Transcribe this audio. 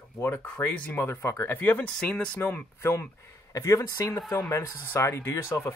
What a crazy motherfucker. If you haven't seen this film, if you haven't seen the film Menace to Society, do yourself a